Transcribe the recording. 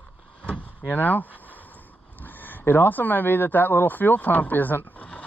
You know? It also may be that that little fuel pump isn't.